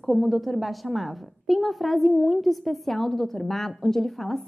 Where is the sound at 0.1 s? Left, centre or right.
Centre.